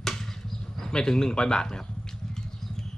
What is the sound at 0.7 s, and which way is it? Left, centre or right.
Speech, centre.